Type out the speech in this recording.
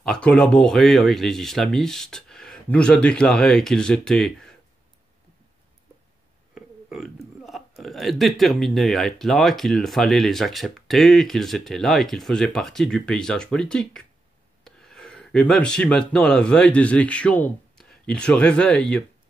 A collaboré avec les islamistes, nous a déclaré qu'ils étaient déterminés à être là, qu'il fallait les accepter, qu'ils étaient là et qu'ils faisaient partie du paysage politique. Et même si maintenant, à la veille des élections, ils se réveillent.